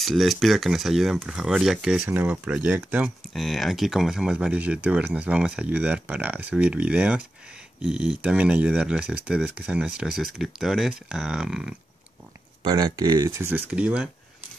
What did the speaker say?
Les pido que nos ayuden, por favor, ya que es un nuevo proyecto. Aquí, como somos varios youtubers, nos vamos a ayudar para subir videos y también ayudarles a ustedes que son nuestros suscriptores para que se suscriban.